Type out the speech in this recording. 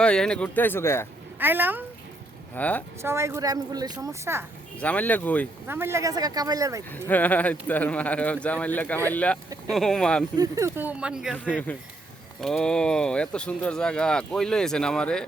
ওই এখানে ঘুরতে আইছো কে? আইলাম। হ্যাঁ, সবাই ঘুরে, আমি ঘুরলে সমস্যা? জামাইল্লা কই? জামাইল্লা গেছে কামাইলার বাইতে। তার মা জামাইল্লা কামাইল্লা ওমান। ওমান গেছে। ও, এত সুন্দর জায়গা কই লইছেন আমারে?